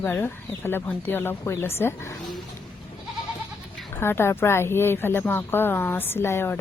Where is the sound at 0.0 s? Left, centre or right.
Left.